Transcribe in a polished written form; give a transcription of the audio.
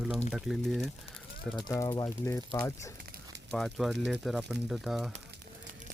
लावून टाकलेली आहे. तर आता वाजले 5, 5 वाजले. तर आपण आता.